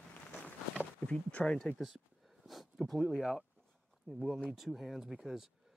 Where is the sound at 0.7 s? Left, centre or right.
Left.